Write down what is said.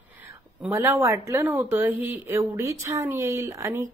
मला वाटलं नव्हतं ही एवढी छान येईल आणि.